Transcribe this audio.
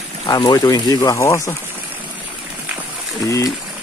À noite eu irrigo a roça e